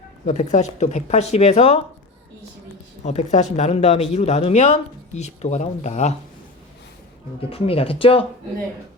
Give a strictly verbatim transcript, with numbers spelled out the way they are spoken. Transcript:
이거 백사십 도, 백팔십에서 이십, 이십. 어, 백사십 나눈 다음에 이로 나누면 이십 도가 나온다. 이렇게 풉니다. 됐죠? 네.